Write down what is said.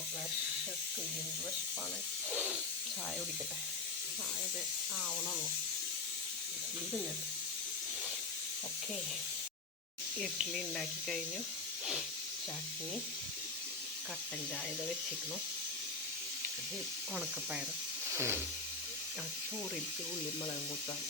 വിശപ്പ്, എന്ത് വിശപ്പാണ്. ചായ കുടിക്കട്ടെ. ചായ ഇത് ആവണുള്ളൂ. ഇഡ്ഡലി തിന്നിട്ട്. ഓക്കെ, ഇഡ്ഡലി ഉണ്ടാക്കി കഴിഞ്ഞു. ചട്നി, കട്ടൻ ചായ ഇത് വെച്ചിരിക്കണു. ഉണക്കപ്പയർ, ആ ചോറിലേക്ക് ഉള്ളി മുളകും കൂട്ടാൻ.